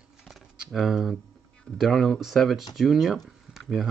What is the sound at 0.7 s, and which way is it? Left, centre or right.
Speech, centre.